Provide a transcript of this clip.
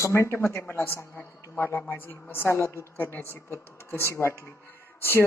कमेंटमध्ये मला सांगा की तुम्हाला माझी मसाला दूध करण्याची पद्धत कशी वाटली.